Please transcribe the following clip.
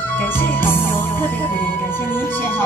感谢好朋友特别鼓励，感谢您。谢谢。